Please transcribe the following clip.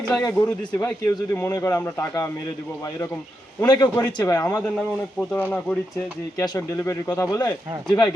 জায়গায় গরু দিছি ভাই, কেউ যদি মনে করে আমরা টাকা মেরে দিব বা এরকম অনেকেও করিচ্ছে ভাই, আমাদের নামে অনেক প্রতারণা করিচ্ছে যে ক্যাশ অন ডেলিভারির কথা বলে যে ভাই।